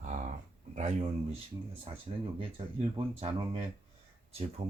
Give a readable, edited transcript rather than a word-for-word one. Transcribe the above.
라이온 밑인데 사실은 이게 저 일본 자놈의 제품.